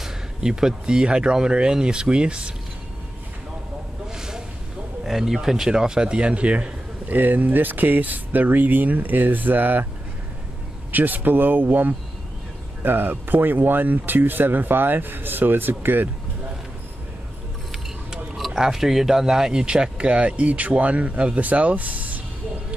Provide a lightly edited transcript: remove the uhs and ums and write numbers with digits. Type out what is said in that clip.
You put the hydrometer in, you squeeze, and you pinch it off at the end here. In this case, the reading is just below 0.1275, so it's good. After you're done that, you check each one of the cells.